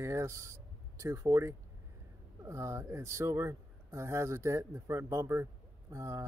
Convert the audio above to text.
240. It's silver. Has a dent in the front bumper.